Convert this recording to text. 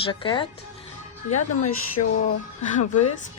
Жакет. Я думаю, що ви